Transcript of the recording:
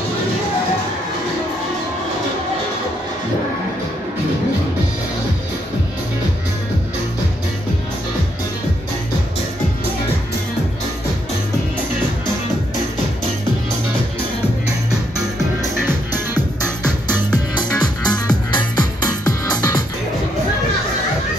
(no speech)